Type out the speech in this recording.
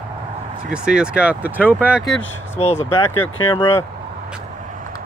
As you can see, it's got the tow package as well as a backup camera.